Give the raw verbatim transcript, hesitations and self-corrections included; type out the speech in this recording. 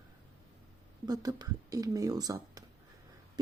Batıp ilmeği uzattım.